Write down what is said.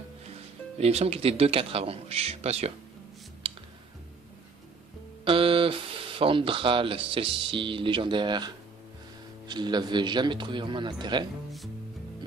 Mais il me semble qu'il était 2-4 avant, je suis pas sûr. Fandral, celle-ci, légendaire. Je l'avais jamais trouvé vraiment d'intérêt.